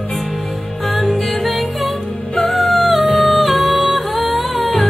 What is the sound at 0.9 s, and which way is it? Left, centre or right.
Music, centre.